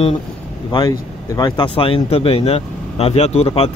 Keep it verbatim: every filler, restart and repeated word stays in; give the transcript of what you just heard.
Vai vai estar saindo também, né? Na viatura para